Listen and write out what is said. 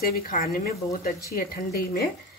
भी खाने में बहुत अच्छी है ठंडी में।